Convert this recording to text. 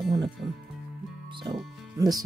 One of them. So this